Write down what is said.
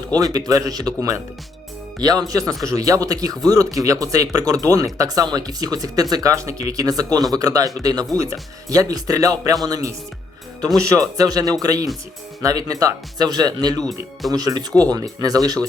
Додаткові підтверджуючі документи. Я вам чесно скажу, я б таких виродків, як оцей прикордонник, так само, як і всіх оцих ТЦКшників, які незаконно викрадають людей на вулицях, я б їх стріляв прямо на місці. Тому що це вже не українці, навіть не так, це вже не люди, тому що людського в них не залишилось.